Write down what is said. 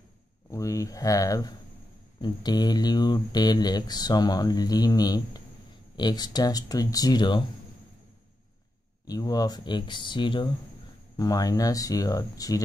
We have del u del x সমান limit x tends to 0 u of x0 minus u of 0।